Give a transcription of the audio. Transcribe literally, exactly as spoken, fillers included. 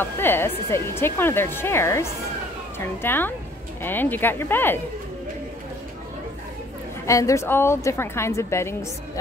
This is that you take one of their chairs, turn it down, and you got your bed. And there's all different kinds of beddings.